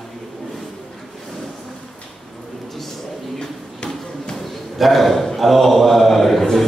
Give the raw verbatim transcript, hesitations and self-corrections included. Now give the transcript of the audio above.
D'accord. Alors, euh,